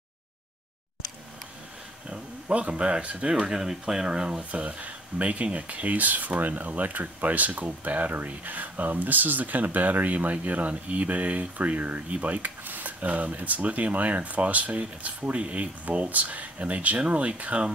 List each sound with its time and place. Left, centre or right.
2.0 s speech: right
3.5 s speech: centre
4.5 s speech: right